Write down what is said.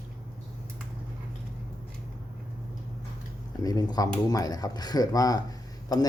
อันนี้เป็นความรู้ใหม่นะครับ ถ้าเกิดว่าตำแหน่ง